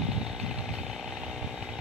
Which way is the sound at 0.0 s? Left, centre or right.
Centre.